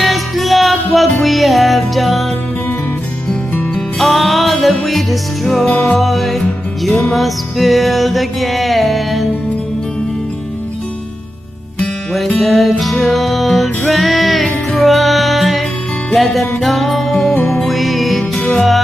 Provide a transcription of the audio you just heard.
Just look what we have done. All that we destroyed, you must build again. When the children cry, let them know we try.